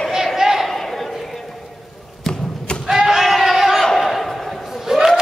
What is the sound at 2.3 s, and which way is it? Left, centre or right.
Thump, centre.